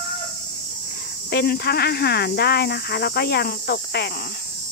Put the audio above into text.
เป็นทั้งอาหารได้นะคะ แล้วก็ยังตกแต่ง